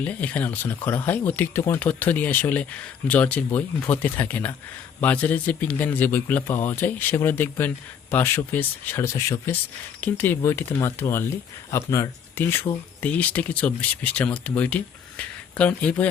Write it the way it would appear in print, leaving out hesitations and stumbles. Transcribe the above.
এখানে আলোচনা করা হয়। অতিরিক্ত কোনো তথ্য দিয়ে আসলে জর্জের বই ভর্তি থাকে না। বাজারে যে বিজ্ঞান যে বইগুলো পাওয়া যায় সেগুলো দেখবেন 500 পেজ, 650 পেজ, কিন্তু এই বইটিতে মাত্র অনলি আপনার 323 থেকে 24 পৃষ্ঠার মতো বইটি। কারণ এই বই।